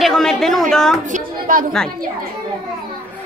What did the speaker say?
Com'è venuto? Sì, vado. Vai.